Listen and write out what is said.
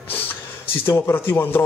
Sistema operativo Android.